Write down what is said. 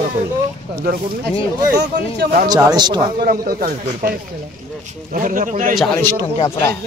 40 ଟଙ୍କା, 40 ଟଙ୍କା ପୁରା।